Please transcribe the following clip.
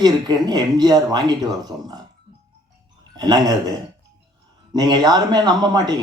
இருக்குன்னு எம்ஜிஆர் வாங்கிட்டு வர சொன்னார். என்னங்க அது? நீங்கள் யாருமே நம்ப மாட்டீங்க.